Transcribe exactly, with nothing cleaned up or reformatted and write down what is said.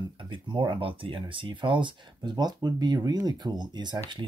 A bit more about the N F C files, but what would be really cool is actually